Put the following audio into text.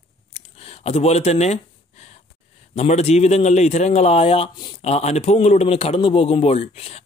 അതുപോലെ തന്നെ നമ്മുടെ ജീവിതങ്ങളിലെ ഇതരങ്ങളായ അനുഭവങ്ങളിലൂടെ നമ്മൾ കടന്നു പോകുമ്പോൾ